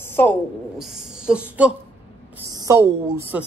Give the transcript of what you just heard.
Soul Sister. Soul Sister.